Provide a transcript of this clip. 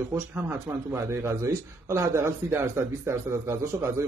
خشک هم حتما تو وعده غذاییش، حالا حداقل 30% 20% از غذاشو غذای.